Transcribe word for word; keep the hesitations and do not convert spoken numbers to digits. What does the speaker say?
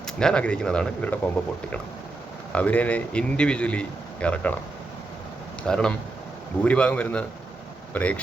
ഞാൻ ആഗ്രഹിക്കുന്നതാണ് ഇവരുടെ കോമ്പോ പൊട്ടിക്കണം, അവരെ ഇൻഡിവിജ്വലി ഇറക്കണം. കാരണം ഭൂരിഭാഗം വരുന്ന പ്രേക്ഷ.